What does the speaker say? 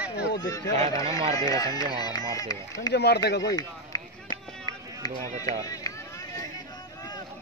वो देखा कहा था ना मार देगा संजय, मार देगा। संजय मार देगा कोई। 2 का 4।